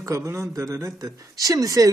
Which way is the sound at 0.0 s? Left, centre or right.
Right.